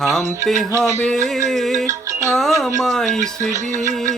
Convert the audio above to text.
থামতে হবে আমায় সেদিন।